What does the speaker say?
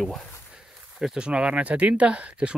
Esto es una garnacha tinta, que es